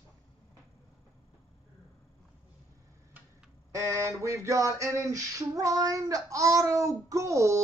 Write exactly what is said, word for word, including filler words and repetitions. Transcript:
And we've got an enshrined auto gold.